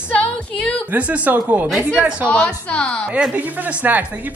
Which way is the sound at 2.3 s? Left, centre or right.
Centre.